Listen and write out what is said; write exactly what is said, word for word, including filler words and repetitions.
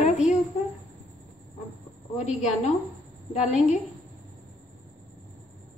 दिए ऊपर। अब ओरिगानो डालेंगे।